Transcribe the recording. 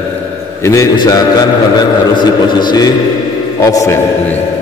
Ini usahakan kalian harus di posisi off ya ini.